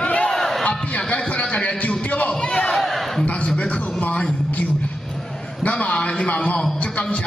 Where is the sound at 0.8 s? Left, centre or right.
Left.